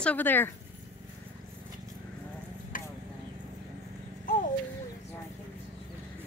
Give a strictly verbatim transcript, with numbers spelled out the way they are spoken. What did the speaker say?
Over there. Oh.